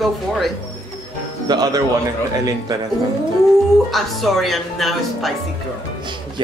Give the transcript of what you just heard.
Go for it. The other one, El Interesante. Ooh, I'm sorry, I'm now a spicy girl.